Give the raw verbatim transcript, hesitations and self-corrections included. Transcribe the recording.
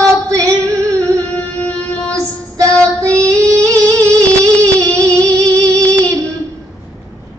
مستقيم.